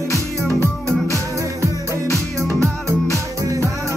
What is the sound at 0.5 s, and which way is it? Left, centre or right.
Music, right.